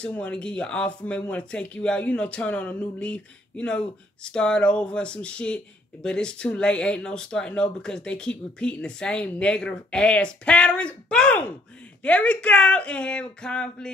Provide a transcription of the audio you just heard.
Want to give you an offer, maybe want to take you out, you know, turn on a new leaf, you know, start over some shit. But it's too late. Ain't no starting over because they keep repeating the same negative ass patterns. Boom! There we go. And having conflict.